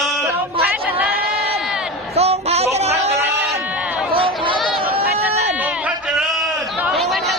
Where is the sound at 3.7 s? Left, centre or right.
Right.